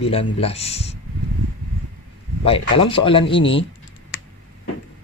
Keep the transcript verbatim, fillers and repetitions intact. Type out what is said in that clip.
Belas. Baik, dalam soalan ini.